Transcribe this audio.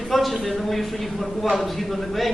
Тонше, то я думаю, що їх маркували б згідно ДБН.